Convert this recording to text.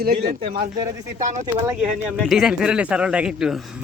বিলেতে মাছ ধরে দিছি টান হতে ভালো লাগে হ্যাঁ। ডিজাইন করে লে সারলটাকে একটু।